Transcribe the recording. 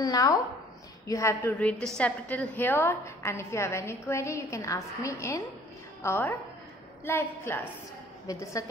Now you have to read this chapter till here, and if you have any query you can ask me in our live class with the